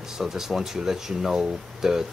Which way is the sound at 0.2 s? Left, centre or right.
Centre.